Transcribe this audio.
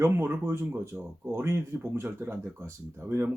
면모를 보여준 거죠. 그 어린이들이 보면 절대로 안 될 것 같습니다. 왜냐하면